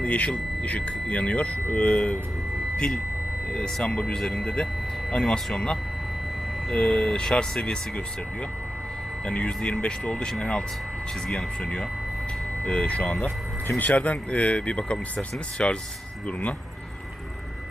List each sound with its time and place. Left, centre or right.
0.0 s speech: left
2.7 s speech: centre
9.2 s speech: left
13.1 s speech: left